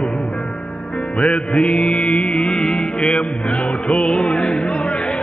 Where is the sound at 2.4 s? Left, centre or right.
Left.